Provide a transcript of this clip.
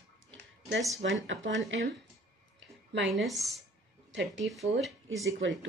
Plus 1 upon m minus 34 is equal to.